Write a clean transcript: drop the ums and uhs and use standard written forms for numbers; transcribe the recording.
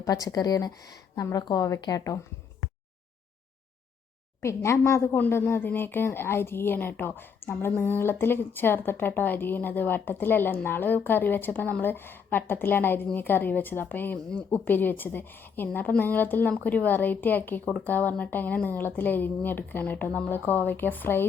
പച്ചക്കറിയാണ് നമ്മുടെ കോവയ്ക്ക കേട്ടോ. പിന്നെ അമ്മ അത് കൊണ്ടുവന്ന് അതിനെയൊക്കെ അരിയണം കേട്ടോ. നമ്മൾ നീളത്തിൽ ചേർത്തിട്ടാട്ടോ അരിയണത്, വട്ടത്തിലല്ല. ഇന്നാൾ കറി വെച്ചപ്പോൾ നമ്മൾ വട്ടത്തിലാണ് അരിഞ്ഞ് കറി വെച്ചത്, അപ്പോൾ ഉപ്പേരി വെച്ചത്. ഇന്നപ്പോൾ നീളത്തിൽ നമുക്കൊരു വെറൈറ്റി ആക്കി കൊടുക്കാൻ പറഞ്ഞിട്ട് അങ്ങനെ നീളത്തിൽ അരിഞ്ഞെടുക്കുകയാണ് കേട്ടോ. നമ്മൾ കോവയ്ക്ക ഫ്രൈ.